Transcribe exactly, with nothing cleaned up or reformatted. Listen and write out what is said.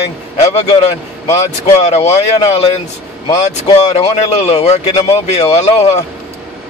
Have a good one. Mod Squad, Hawaiian Islands. Mod Squad, Honolulu, working the mobile. Aloha.